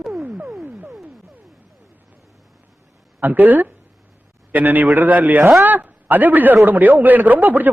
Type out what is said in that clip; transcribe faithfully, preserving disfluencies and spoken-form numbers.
Uncle, என்ன நீ விடுறதா இல்லையா? அது எப்படி சார் விட முடியும்? உங்களை எனக்கு ரொம்ப பிடிச்ச.